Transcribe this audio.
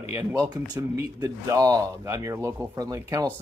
And welcome to Meet the Dog. I'm your local friendly kennel.